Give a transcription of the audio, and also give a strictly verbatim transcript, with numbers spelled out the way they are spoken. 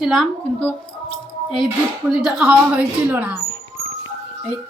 ছিলাম, কিন্তু এই দুধ পুলিটা খাওয়া হয়েছিল না। এই।